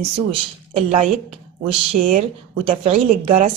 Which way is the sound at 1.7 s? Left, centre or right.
Centre.